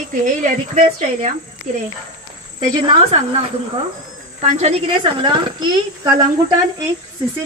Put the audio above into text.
एक येयल्या रिक्वेस्ट आयल्या कितें तेजें नांव सांगना हांव तुमकां. तांच्यांनी कितें सांगलां की कलांगुटान एक CC.